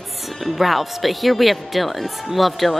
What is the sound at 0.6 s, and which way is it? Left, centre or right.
Speech, centre.